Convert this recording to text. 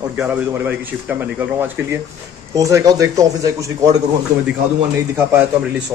और 11 बजे तुम्हारे भाई की शिफ्ट है, मैं निकल रहा हूँ आज के लिए। हो सकेगा देखता हूँ ऑफिस जाके कुछ रिकॉर्ड करूँगा तो मैं दिखा दूंगा, नहीं दिखा पाया तो हम रिलीज।